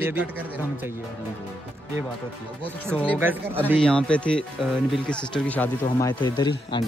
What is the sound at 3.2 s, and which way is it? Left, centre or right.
A man's voice, centre.